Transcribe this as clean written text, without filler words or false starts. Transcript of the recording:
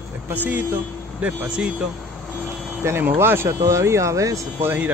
Despacito, despacito. Tenemos valla todavía, ¿ves? Podés ir.